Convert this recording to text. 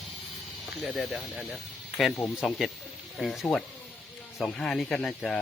เดี๋ยวเดี๋ยวเดี๋ยวเดี๋ยวเดี๋ยว แฟนผม27ปีชวด25นี่ก็น่าจะ